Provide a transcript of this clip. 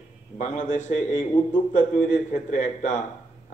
বাংলাদেশে এই উদ্যোক্তা তৈরির ক্ষেত্রে একটা